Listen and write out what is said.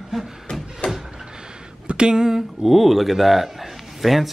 King. Ooh, look at that. Fancy.